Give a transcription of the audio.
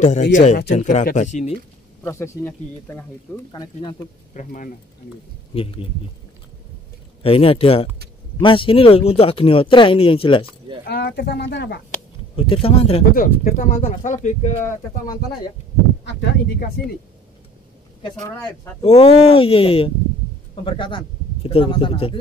Raja ya, dan kerabat. Di sini prosesinya di tengah itu karena itunya untuk Brahmana. Iya. Nah, ini ada Mas, ini loh untuk Agnihotra ini yang jelas. Tirta Mantana, Pak. Oh, Tirta Mantra. Betul, Tirta Mantana. Saya lebih ke Tirta Mantana ya. Ada indikasi ini. Ke saluran air. Satu. Oh iya. Pemberkatan. Betul.